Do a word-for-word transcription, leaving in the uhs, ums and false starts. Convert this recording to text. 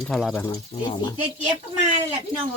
ถ้าเราไปทางนั้น สี ออกมา เจ๊เจี๊ยบก็มาเลยแหละพี่น้อง.